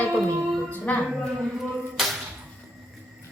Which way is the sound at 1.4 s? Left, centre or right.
Centre.